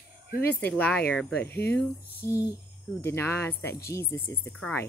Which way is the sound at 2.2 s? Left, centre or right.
Left.